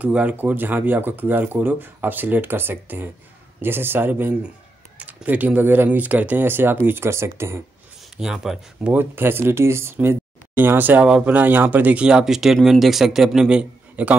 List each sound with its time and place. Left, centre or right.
0.0 s speech: centre; by 7.6 s right
8.2 s a man's voice: centre
8.8 s a man's voice: right